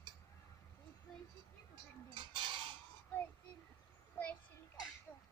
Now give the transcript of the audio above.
पैसे घेतो खड्डे. पैसे पैसे करतो.